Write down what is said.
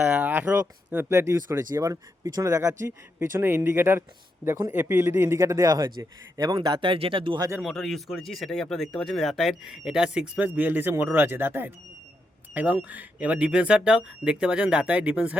18 plate use করেছি। এবার পিছনে দেখাচ্ছি, পিছনে ইন্ডিকেটার দেখুন, AP LED indicator দেওয়া হয়েছে। এবং দাতায়ের যেটা 2000 মোটর ইউজ করেছি সেটাই আপনারা দেখতে পাচ্ছেন। দাতায়ের এটা 6 phase BLDC motor আছে দাতায়ের। এবং এবার ডিফেন্সারটাও দেখতে পাচ্ছেন, দাতায়ের ডিফেন্সার।